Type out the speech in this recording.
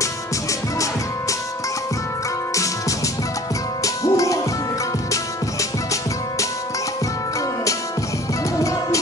Get right. Who wants it?